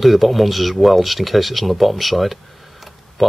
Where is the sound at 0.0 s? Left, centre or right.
Centre.